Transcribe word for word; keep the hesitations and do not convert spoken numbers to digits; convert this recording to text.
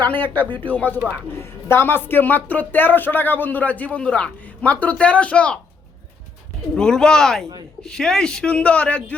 Running একটা beauty উমাজুরা, দাম আজকে মাত্র তেরোশো টাকা বন্ধুরা। জি বন্ধুরা, মাত্র তেরোশো। রুহুল ভাই, সেই সুন্দর এক।